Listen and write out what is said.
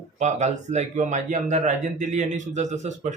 घातलंय किंवा माजी आमदार राजन तेली यांनी सुद्धा तसं स्पष्ट.